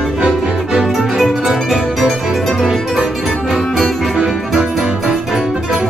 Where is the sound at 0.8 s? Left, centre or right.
Centre.